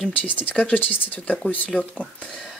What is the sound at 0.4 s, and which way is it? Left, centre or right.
Speech, left.